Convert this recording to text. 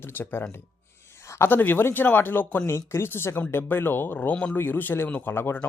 చెప్పారండి. అతను వివరించిన వాటిలో కొన్ని క్రీస్తు శకం 70లో రోమన్లు యెరూషలేమును కొల్లగొట్టడం.